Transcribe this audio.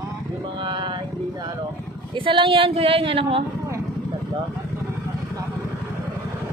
Yung mga hindi na ano, Isa lang yan, kuya, yung anak mo. Tatlo.